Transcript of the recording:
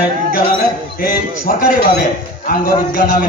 ঈদগাহ নামে এই সরকারিভাবে আঙ্গর ঈদগাহ নামে।